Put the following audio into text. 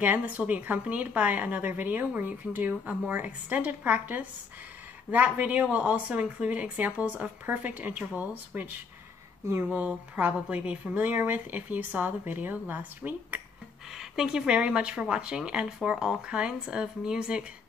Again, this will be accompanied by another video where you can do a more extended practice. That video will also include examples of perfect intervals, which you will probably be familiar with if you saw the video last week. Thank you very much for watching, and for all kinds of music